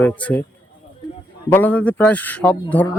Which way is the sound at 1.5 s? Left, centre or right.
Centre.